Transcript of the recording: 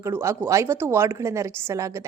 ಹಾಗೂ 50 ವಾರ್ಡ್ಗಳನ್ನು ರಚಿಸಲಾಗಿದೆ.